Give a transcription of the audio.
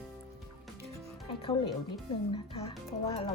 ให้เขาเหลวนิดนึงนะคะ เพราะว่าเรา